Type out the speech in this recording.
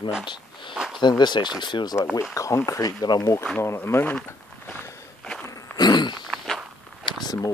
I think this actually feels like wet concrete that I'm walking on at the moment. Some more.